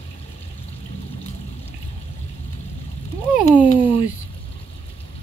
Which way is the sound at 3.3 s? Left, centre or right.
Centre.